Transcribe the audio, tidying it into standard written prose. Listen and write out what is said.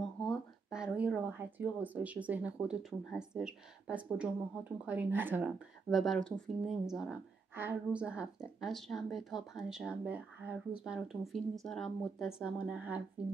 ها برای راحتی و آسایش ذهن خودتون هستش، پس با جمعه هاتون کاری ندارم و براتون فیلم نمی‌ذارم. هر روز هفته از شنبه تا پنجشنبه هر روز براتون فیلم می‌ذارم. مدت زمان هر فیلم.